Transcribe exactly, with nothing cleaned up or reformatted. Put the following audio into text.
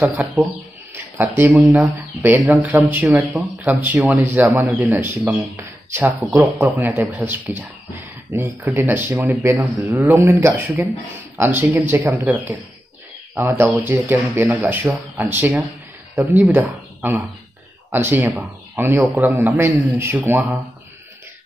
Khatpo khatimungna benrang kramchiungatpo kramchiungani jamanu dina simang cha ko grok grok ngatai basal skija ni khurdina simang ni benrang longen ga sugen ansingen chekang dake anga dawo je ke benrang ga shua ansinga tabni buda anga ansinga ba angni okrang namen shugunga ha.